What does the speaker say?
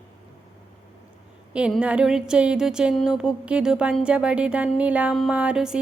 എന്നരുൾ ചെയ്തു ചെന്നു പുക്കിതു പഞ്ചവടി തന്നിലാം.